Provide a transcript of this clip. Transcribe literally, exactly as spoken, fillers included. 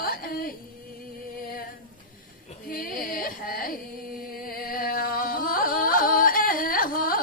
Hey, hey, hey.